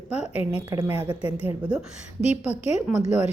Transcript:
ಎಣ್ಣೆ ಕಡಿಮೆ ಆಗುತ್ತೆ ಅಂತ ಹೇಳ್ಬೋದು. ದೀಪಕ್ಕೆ ಮೊದಲು.